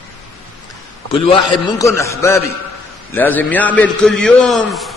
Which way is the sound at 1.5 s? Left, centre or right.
Centre.